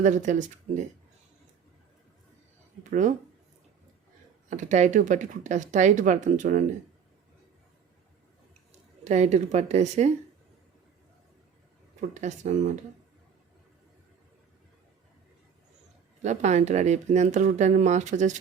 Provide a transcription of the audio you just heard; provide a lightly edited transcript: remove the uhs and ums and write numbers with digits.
దగ్గర తెలుసుకోండి. ఇప్పుడు అట్లా టైట్ పట్టి కుట్టేస్తా, టైట్ పడుతుంది చూడండి. టైట్గా పట్టేసి కుట్టేస్తాను అనమాట. ఇలా పాయింట్ రెడీ అయిపోయింది. ఎంత కుట్టాను మాస్టర్ వచ్చేసి.